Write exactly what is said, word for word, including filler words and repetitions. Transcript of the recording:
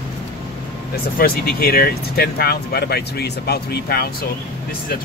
That's the first indicator. It's ten pounds divided by three is about three pounds. So this is a